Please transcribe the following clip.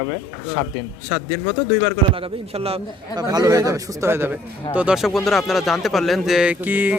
7 দিন। 7 দিন মতো দুইবার করে লাগাবে, ইনশাল্লাহ ভালো হয়ে যাবে, সুস্থ হয়ে যাবে। তো দর্শক বন্ধুরা, আপনারা জানতে পারলেন যে কি।